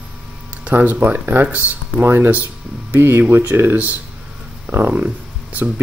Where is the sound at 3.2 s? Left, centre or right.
Right.